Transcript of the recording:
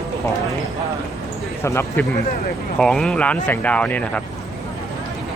ของ สำนักพิมพ์ของร้านแสงดาวเนี่ยนะครับ